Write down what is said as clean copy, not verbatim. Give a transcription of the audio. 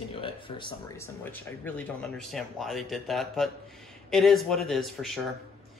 It for some reason, which I really don't understand why they did that, but it is what it is for sure.